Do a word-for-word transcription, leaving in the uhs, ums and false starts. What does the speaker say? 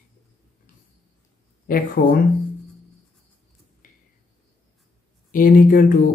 এখন N equal to.